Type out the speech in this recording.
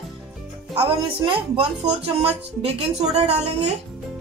अब हम इसमें 1/4 चम्मच बेकिंग सोडा डालेंगे।